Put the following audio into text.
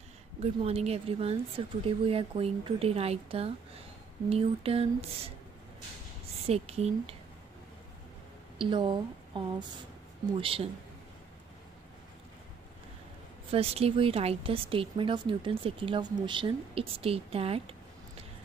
Good morning everyone. So today we are going to derive the Newton's second law of motion. Firstly, we write the statement of Newton's second law of motion. It states that